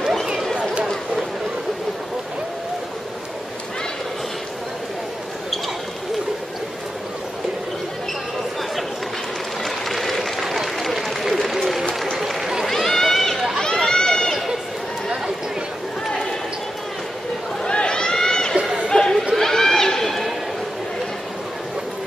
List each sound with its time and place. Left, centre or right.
0.0 s a sound: centre
9.7 s a sound: centre
12.2 s run: centre
12.6 s run: centre
17.6 s run: left
18.1 s a sound: left
18.6 s chatter: right
18.9 s chatter: left
19.3 s neigh: centre